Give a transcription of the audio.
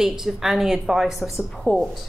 Of any advice or support.